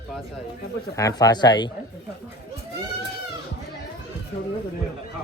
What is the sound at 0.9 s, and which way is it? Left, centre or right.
Speech, centre.